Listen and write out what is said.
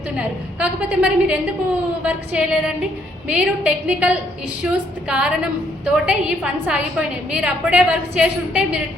చెప్తున్నారు. కాకపోతే మరి మీరు ఎందుకు వర్క్ చేయలేదండి? మీరు టెక్నికల్ ఇష్యూస్ కారణంతోటే ఈ ఫండ్స్ ఆగిపోయినాయి. మీరు అప్పుడే వర్క్ చేసి ఉంటే మీరు.